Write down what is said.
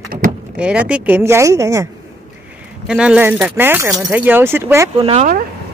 Vậy đó, tiết kiệm giấy cả nhà. Cho nên lên internet rồi mình phải vô site web của nó đó.